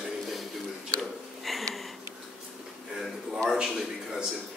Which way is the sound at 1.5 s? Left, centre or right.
Centre.